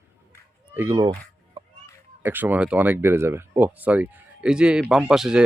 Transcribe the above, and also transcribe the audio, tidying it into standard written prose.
এগুলো একসময় হয়তো অনেক বেড়ে যাবে। ও সরি, এই যে বাম পাশে যে